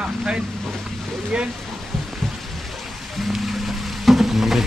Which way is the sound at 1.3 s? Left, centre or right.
Right.